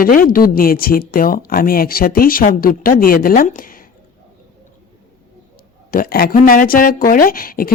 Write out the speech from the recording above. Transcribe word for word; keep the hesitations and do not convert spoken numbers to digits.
দুধ নিয়েছি। তো আমি একসাথেই সব দুধটা দিয়ে দিলাম। তো এখন নাড়াচাড়া করে এখানে।